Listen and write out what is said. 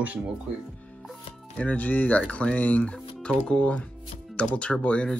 Real quick. Energy, got Klang, Tokul, double turbo energy.